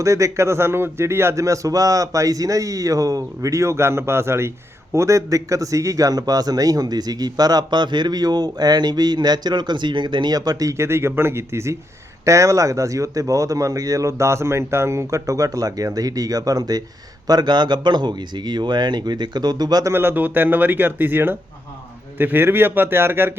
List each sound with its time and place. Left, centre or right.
0.0 s a man's voice: right
10.8 s a man's voice: right
19.9 s speech: right